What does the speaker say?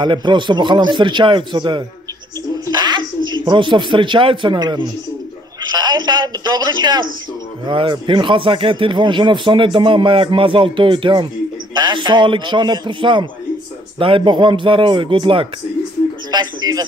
Але просто бухалам встречаются, да. Просто встречаются, наверное. Хай, хай, добрый час. Пинхас ака телефон шуно фсоне дима, ма як мазал тойтям. Солик шона пурсам. Дай бог вам здоровья, good luck. Спасибо.